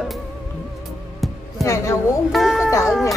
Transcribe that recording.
Ngày nào uống thuốc có sợ.